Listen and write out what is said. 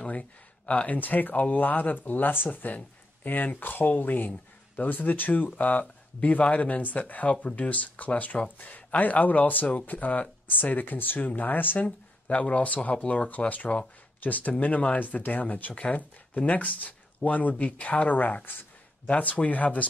And take a lot of lecithin and choline. Those are the two B vitamins that help reduce cholesterol. I would also say to consume niacin. That would also help lower cholesterol, just to minimize the damage, okay? The next one would be cataracts. That's where you have this